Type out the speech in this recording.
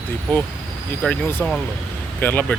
ഇപ്പോൾ ഈ കഴിഞ്ഞ ദിവസമാണല്ലോ കേരള.